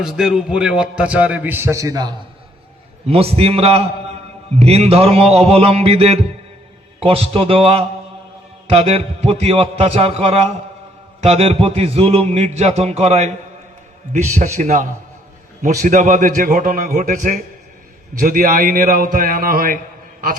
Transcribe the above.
মানুষদের উপরে অত্যাচারে বিশ্বাসী না। মুসলিমরা ভিন ধর্ম অবলম্বীদের কষ্ট দেওয়া, তাদের প্রতি অত্যাচার করা, তাদের প্রতি জুলুম নির্যাতন করায় বিশ্বাসী না। মুর্শিদাবাদে যে ঘটনা ঘটেছে, যদি আইনের আওতায় আনা হয়।